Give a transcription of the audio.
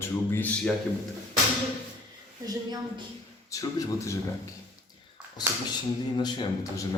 Czy lubisz jakie buty? Rzymianki. Czy lubisz buty rzymianki? Osobiście nigdy nie nosiłem butów rzymiankich.